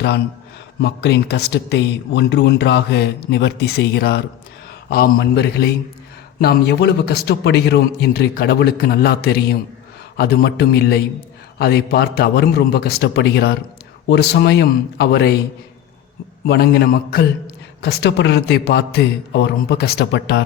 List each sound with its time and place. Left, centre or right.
0.8 s a man's voice: left
16.5 s a man's voice: left